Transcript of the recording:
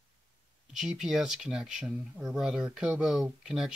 GPS connection, or rather Kobo connection.